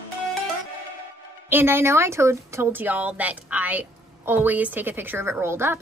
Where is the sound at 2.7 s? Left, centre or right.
Right.